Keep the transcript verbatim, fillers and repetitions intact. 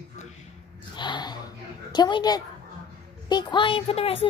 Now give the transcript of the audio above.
Can we just be quiet for the rest of